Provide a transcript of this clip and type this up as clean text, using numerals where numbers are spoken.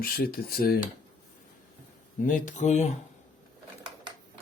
Шити цією ниткою.